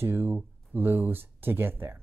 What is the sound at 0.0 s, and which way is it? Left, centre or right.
Speech, right.